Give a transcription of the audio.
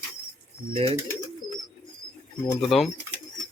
লেজ। বন্ধ দম।